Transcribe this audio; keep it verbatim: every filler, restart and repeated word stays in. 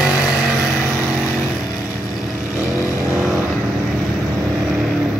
(no speech)